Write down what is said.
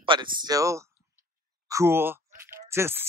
But it's still cool to see.